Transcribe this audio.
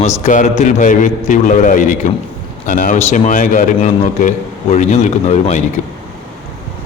നമസ്കാരത്തിൽ ഭയഭക്തിയുള്ളവരായിരിക്കും. അനാവശ്യമായ കാര്യങ്ങളിൽ നിന്നൊക്കെ ഒഴിഞ്ഞു നിൽക്കുന്നവരുമായിരിക്കും.